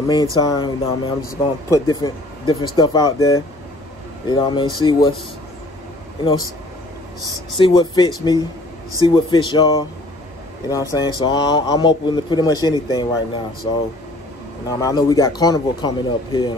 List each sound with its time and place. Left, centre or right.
0.4 s speech: centre
7.5 s speech: centre
14.7 s speech: centre